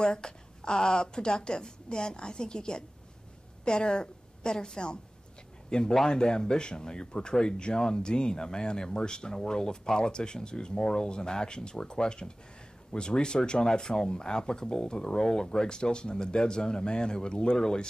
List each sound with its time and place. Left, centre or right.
0.0 s a woman's voice: left
10.8 s speech: centre
11.1 s speech: left